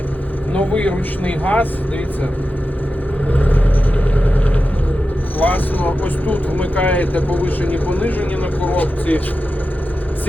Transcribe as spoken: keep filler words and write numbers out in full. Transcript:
Новий ручний газ. Дивіться. Класно. Ось тут вмикаєте повишені, понижені на коробці.